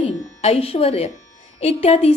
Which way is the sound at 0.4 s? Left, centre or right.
Left.